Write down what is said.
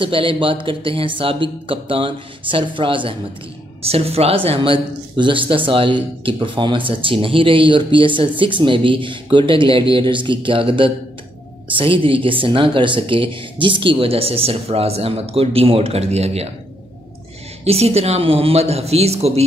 सबसे पहले बात करते हैं साबिक कप्तान सरफराज अहमद की। सरफराज अहमद गुज़श्ता साल की परफॉर्मेंस अच्छी नहीं रही और PSL 6 में भी क्वेटा ग्लैडिएटर्स की क़यादत सही तरीके से ना कर सके, जिसकी वजह से सरफराज अहमद को डिमोट कर दिया गया। इसी तरह मोहम्मद हफीज़ को भी।